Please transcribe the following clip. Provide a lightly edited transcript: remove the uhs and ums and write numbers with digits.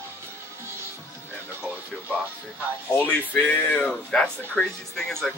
Evander Holyfield boxing. Holyfield. That's the craziest thing is like.